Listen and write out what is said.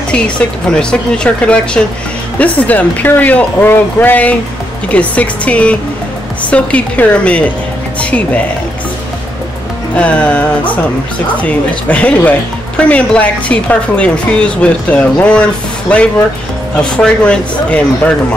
Tea from their signature collection. This is the Imperial Earl Grey. You get 16 Silky Pyramid tea bags. Something 16 each bag. Anyway, premium black tea perfectly infused with the Lauren flavor of fragrance and bergamot.